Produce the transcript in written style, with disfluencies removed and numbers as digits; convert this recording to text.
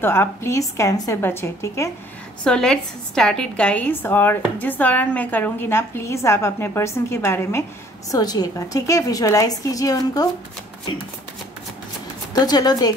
तो आप please scam से बचें, ठीक है। So let's start it guys. और जिस दौरान मैं करूँगी ना, प्लीज़ आप अपने पर्सन के बारे में सोचिएगा, ठीक है, विजुअलाइज कीजिए उनको। तो चलो।